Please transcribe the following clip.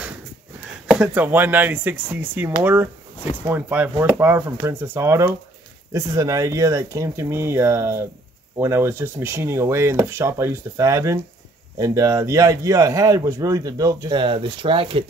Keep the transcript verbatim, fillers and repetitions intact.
It's a one ninety-six C C motor, six point five horsepower from Princess Auto. This is an idea that came to me uh, when I was just machining away in the shop I used to fab in. And uh, the idea I had was really to build just, uh, this track kit.